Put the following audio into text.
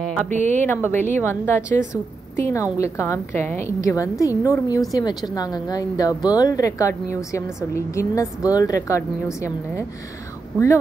அப்படியே நம்ம வெளியே வந்தாச்சு. சுற்றி நான் உங்களுக்கு காமிக்கிறேன். இங்கே வந்து இன்னொரு மியூசியம் வச்சுருந்தாங்கங்க, இந்த வேர்ல்டு ரெக்கார்ட் மியூசியம்னு சொல்லி, Guinness world record மியூசியம்னு. உள்ளே.